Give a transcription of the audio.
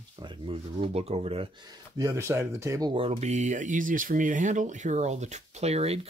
Go ahead and move the rule book over to the other side of the table where it'll be easiest for me to handle. Here are all the player aid